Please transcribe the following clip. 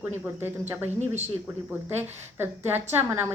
कोणी बोलतंय, तुमच्या बहिणीविषयी कोणी बोलतंय, तर त्याच्या मनामध्ये.